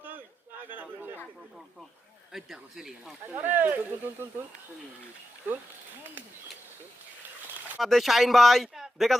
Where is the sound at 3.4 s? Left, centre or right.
Right.